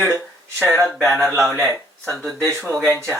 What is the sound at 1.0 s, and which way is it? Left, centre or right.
Speech, centre.